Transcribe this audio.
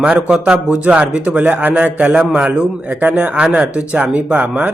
আমার কথা বুঝো আরবিতে বলে আনা কালাম মালুম। এখানে আনা অর্থ হচ্ছে আমি বা আমার।